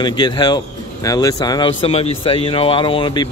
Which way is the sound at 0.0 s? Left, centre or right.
Centre.